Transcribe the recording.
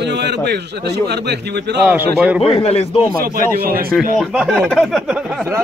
У него airbag же, это чтобы airbag не выпирал. А, чтобы airbag. Выгнали из дома, Всё взял, что поодевалось. смог, да?